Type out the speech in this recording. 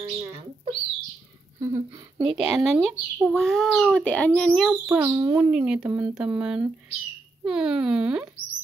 Ngantuk. Ini Dek Anannya, wow, Dek Anannya bangun ini teman-teman.